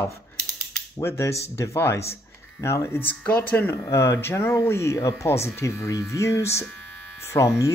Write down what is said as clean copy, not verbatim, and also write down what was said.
With this device. Now, it's gotten generally positive reviews from